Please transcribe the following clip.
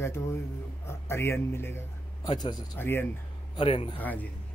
तो आर्यन मिलेगा। अच्छा, अच्छा, अच्छा। आर्यन। आर्यन। हाँ जी।